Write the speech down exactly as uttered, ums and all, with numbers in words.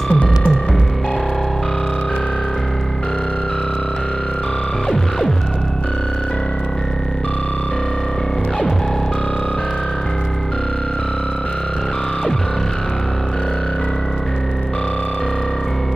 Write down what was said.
(no speech)